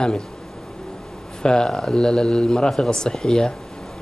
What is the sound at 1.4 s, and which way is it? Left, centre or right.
Speech, centre.